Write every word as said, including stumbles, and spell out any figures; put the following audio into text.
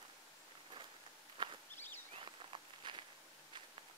(no speech)